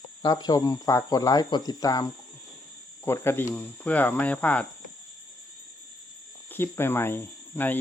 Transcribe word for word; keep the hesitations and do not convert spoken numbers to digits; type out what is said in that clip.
รับชมฝากกดไลค์กดติดตาม กดกระดิ่งเพื่อไม่ให้พลาด คลิปใหม่ๆใน